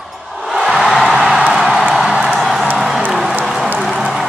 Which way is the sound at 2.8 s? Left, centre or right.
Centre.